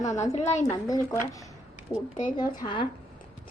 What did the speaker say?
난 슬라임 만들 거야. 어때서 자.